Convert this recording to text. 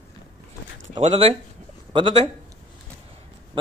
Acuéstate. Acuéstate.